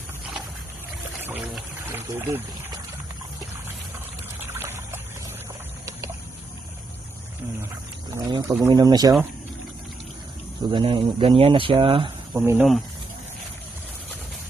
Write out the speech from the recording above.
So, yung tubig. Tingnan nyo, pag uminom na siya, oh. So, ganyan, ganyan na siya uminom.